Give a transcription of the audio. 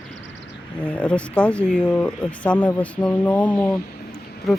Розказую саме в основному про